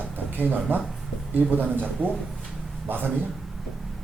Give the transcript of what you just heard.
작다. K는 얼마? 1보다는 작고 마삼이냐?